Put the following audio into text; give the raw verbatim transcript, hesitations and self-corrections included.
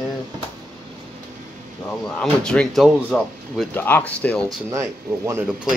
I'm, I'm gonna drink those up with the oxtail tonight with one of the plates.